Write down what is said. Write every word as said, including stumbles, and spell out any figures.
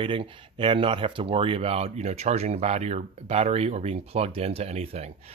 And not have to worry about, you know, charging the battery or battery or being plugged into anything.